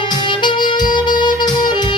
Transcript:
(no speech)